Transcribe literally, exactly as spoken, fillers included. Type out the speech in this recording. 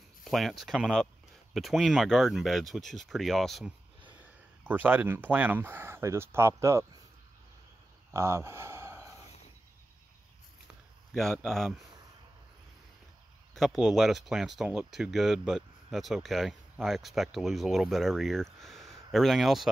Plants coming up between my garden beds, which is pretty awesome. Of course, I didn't plant them. They just popped up. Uh, got um, a couple of lettuce plants don't look too good, but that's okay. I expect to lose a little bit every year. Everything else